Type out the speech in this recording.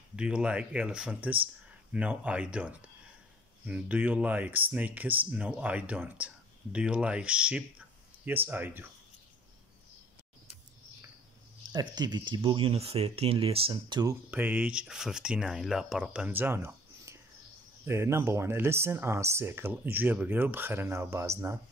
Do you like elephants? No, I don't. Do you like snakes? No, I don't. Do you like sheep? Yes, I do. Activity book, unit 13, lesson 2, page 59، لاپەڕە 59. Number 1, listen and circle. گوێ بگرە و بخەرە ناو بازنە.